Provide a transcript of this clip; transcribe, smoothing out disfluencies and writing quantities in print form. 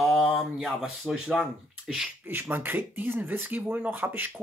Ja, was soll ich sagen? Man kriegt diesen Whisky wohl noch, habe ich